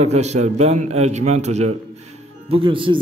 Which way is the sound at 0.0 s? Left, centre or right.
Right.